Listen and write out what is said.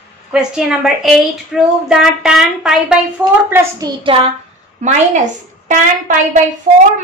Question number 8. Prove that tan pi by 4 plus theta minus tan pi by 4.